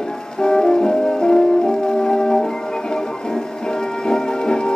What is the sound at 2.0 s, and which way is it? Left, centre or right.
Music, centre.